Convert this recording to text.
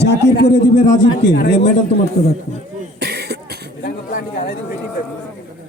জাকির করে দিবে রাজীবকে। মেডেল তোমার তো রাখো।